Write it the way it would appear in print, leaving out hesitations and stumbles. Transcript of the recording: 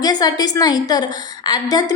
आरोग्यासाठीच नाही तर आध्यात्मिक.